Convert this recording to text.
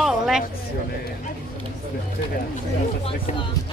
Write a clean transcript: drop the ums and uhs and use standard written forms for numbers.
Olle.